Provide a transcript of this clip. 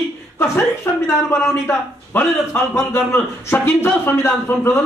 कसरी संविधान बनाउने त भनेर छलफल गर्न सकिन्छ। संविधान संशोधन।